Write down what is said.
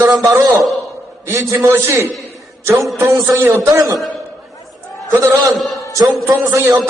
그들은 바로 리티머시 정통성이 없다는 겁니다. 그들은 정통성이 없다.